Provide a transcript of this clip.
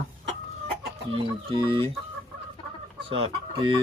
তিনটে, চারটে।